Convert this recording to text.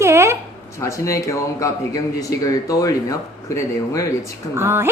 자신의 경험과 배경 지식을 떠올리며 글의 내용을 예측한다.